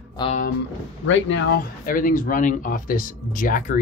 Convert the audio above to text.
Right now, everything's running off this Jackery